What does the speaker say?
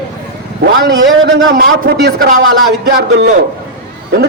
వాళ్ళని ఏ విధంగా మార్పు తీసుకురావాలా విద్యార్థుల్లో.